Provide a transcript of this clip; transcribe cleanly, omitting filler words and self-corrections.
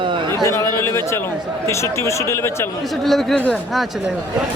3,000 হইলে বেচালাম, 63 62 হইলে বেচালাম। 63 হলে বিক্রি করে দেবেন। আচ্ছা, যাই হোক।